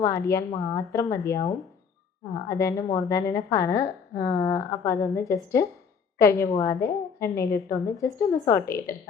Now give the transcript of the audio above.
വാടിയാൽ മാത്രം മതിയാവും. അത് തന്നെ more than enough ആണ്. അപ്പോൾ അതൊന്ന് ജസ്റ്റ് കരിഞ്ഞു പോകാതെ എണ്ണയിലിട്ടൊന്ന് ജസ്റ്റ് ഒന്ന് സോട്ട് ചെയ്തെടുക്കാം.